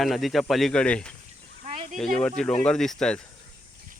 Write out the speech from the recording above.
या नदीच्या पलीकडे त्याच्यावरती डोंगर दिसत आहेत.